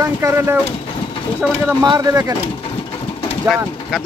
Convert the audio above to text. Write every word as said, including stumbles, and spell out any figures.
कर रहे उ सबन के तो मार देवे के जान।